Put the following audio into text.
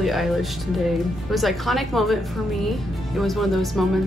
Eilish today. It was an iconic moment for me. It was one of those moments.